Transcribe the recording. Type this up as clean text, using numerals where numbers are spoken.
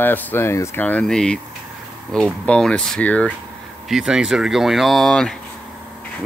Last thing that's kind of neat, little bonus here. A few things that are going on.